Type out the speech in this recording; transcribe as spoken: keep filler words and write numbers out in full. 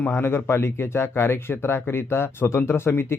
महानगरपालिकेच्या कार्यक्षेत्राकरिता स्वतंत्र समिती.